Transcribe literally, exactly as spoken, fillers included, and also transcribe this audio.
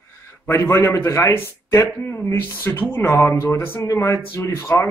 Weil die wollen ja mit Reichsdeppen nichts zu tun haben. So, das sind immer halt so die Fragen.